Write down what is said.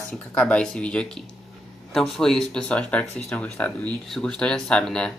Assim que acabar esse vídeo aqui. Então foi isso, pessoal. Espero que vocês tenham gostado do vídeo. Se gostou, já sabe, né?